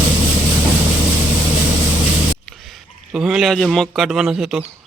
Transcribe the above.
તો ફેમિલી, આજે મગ કાઢવાના છે તો.